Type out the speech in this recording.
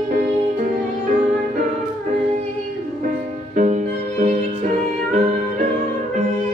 Venite adoremus, venite adoremus.